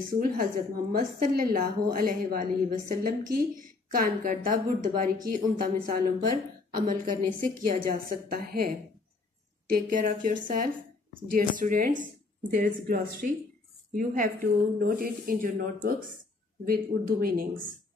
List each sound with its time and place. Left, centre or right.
0.1 s a woman's voice: right